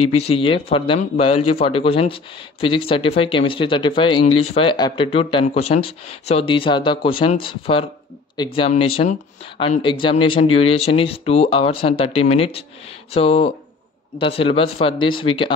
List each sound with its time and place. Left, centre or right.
0.3 s speech: left
4.3 s speech: left
4.6 s speech: centre